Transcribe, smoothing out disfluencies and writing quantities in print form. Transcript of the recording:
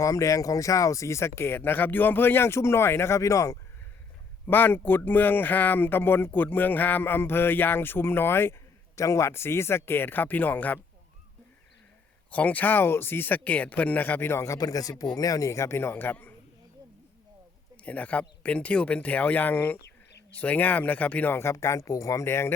หอมแดงของชาวศรีสะเกษนะครับอยู่อำเภอย่างชุมน้อยนะครับ พี่น้อง บ้านกุดเมืองฮามตำบลกุดเมืองฮามอำเภอยางชุมน้อย จังหวัดศรีสะเกษครับพี่น้องครับ ของชาวศรีสะเกษเพิ่นนะครับ พี่น้องครับเพิ่นก็สิปลูกแนวนี้ครับพี่น้องครับ เห็นนะครับ เป็นทิวเป็นแถวอย่าง สวยงามนะครับ พี่น้องครับการปลูกหอมแดง